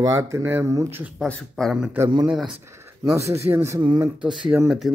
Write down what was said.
Va a tener mucho espacio para meter monedas. No sé si en ese momento sigan metiendo.